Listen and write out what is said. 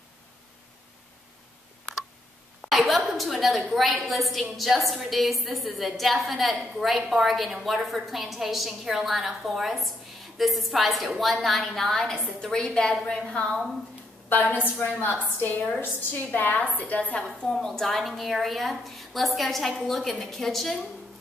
Hi, welcome to another great listing, just reduced. This is a definite great bargain in Waterford Plantation, Carolina Forest. This is priced at $199. It's a 3-bedroom home, bonus room upstairs, 2 baths. It does have a formal dining area. Let's go take a look in the kitchen.